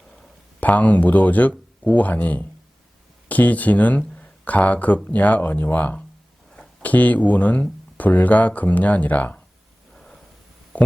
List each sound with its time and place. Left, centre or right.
0.6 s speech: left
9.9 s snort: centre
10.7 s speech: left